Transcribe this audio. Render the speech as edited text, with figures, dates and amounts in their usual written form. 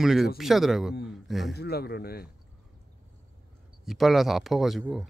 물리게 피하더라고요. 예. 안 줄라 그러네. 이빨 나서 아파가지고.